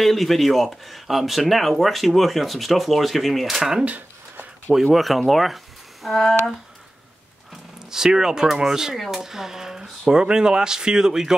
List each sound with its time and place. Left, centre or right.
0.0 s speech: centre
3.8 s a sound: right
4.9 s speech: centre
6.0 s speech: centre
7.9 s speech: centre
8.9 s speech: centre
9.2 s speech: centre